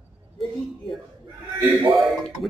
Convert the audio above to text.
यही किया। If I.